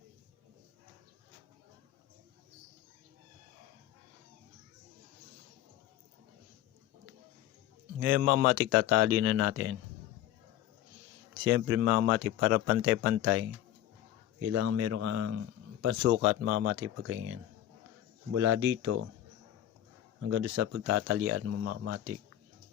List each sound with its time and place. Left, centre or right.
7.9 s speech: right
11.4 s speech: right
14.4 s speech: right
20.2 s speech: right